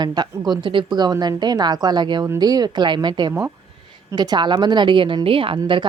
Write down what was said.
గొంతు నొప్పిగా ఉందంటే నాకు అలాగే ఉంది, క్లైమేట్ ఏమో. ఇంకా చాలామందిని అడిగానండి, అందరికీ.